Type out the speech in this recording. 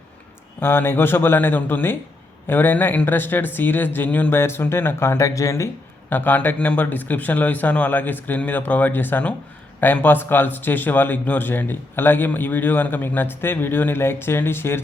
Negotiable అనేది ఉంటుంది. ఎవరైనా interested, serious, genuine buyers ఉంటే నాకు కాంటాక్ట్ చేయండి. నా కాంటాక్ట్ నెంబర్ డిస్క్రిప్షన్లో ఇస్తాను, అలాగే స్క్రీన్ మీద ప్రొవైడ్ చేశాను. టైంపాస్ కాల్స్ చేసే వాళ్ళు ఇగ్నోర్ చేయండి. అలాగే ఈ వీడియో కనుక మీకు నచ్చితే వీడియోని లైక్ చేయండి, షేర్.